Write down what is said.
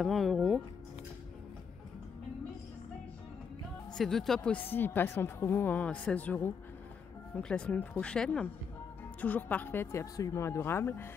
20 €. Ces deux tops aussi, ils passent en promo, hein, à 16 €. Donc la semaine prochaine, toujours parfaite et absolument adorable.